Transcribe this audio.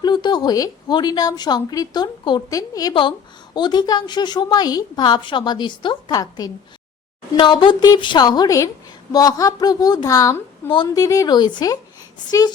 প্লুত হয়ে হরিনাম সংকীর্তন করতেন এবং অধিকাংশ সময়ই ভাব সমাধিস্থ থাকতেন। নবদ্বীপ শহরের মহাপ্রভু ধাম মন্দিরে রয়েছে শ্রী।